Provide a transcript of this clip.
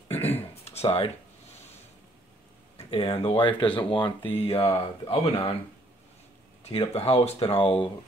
side, and the wife doesn't want the oven on to heat up the house, then I'll